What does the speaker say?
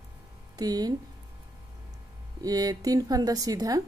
3, ये 3 फंदा सीधा।